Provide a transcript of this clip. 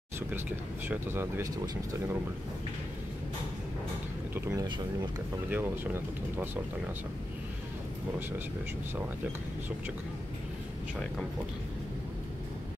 Суперски. Все это за 281 рубль. Вот. И тут у меня еще немножко повыделывалось. У меня тут два сорта мяса. Бросил себе еще салатик, супчик, чай, компот.